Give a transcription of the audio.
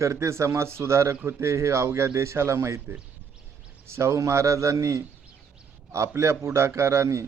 करते समाज सुधारक होते हे अवघ्या देशाला माहीत आहे. शाहू महाराजांनी आपल्या पुढाकाराने.